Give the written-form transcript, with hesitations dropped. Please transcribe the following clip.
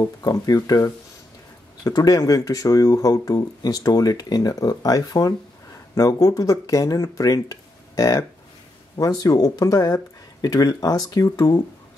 Computer. So today I'm going to show you how to install it in an iPhone. Now go to the Canon Print app. Once you open the app, it will ask you to